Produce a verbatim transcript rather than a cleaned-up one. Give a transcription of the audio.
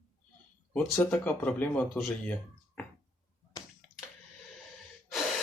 От це така проблема теж є.